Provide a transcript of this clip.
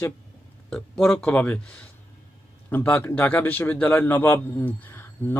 পরোক্ষভাবে। ঢাকা বিশ্ববিদ্যালয়ের নবাব।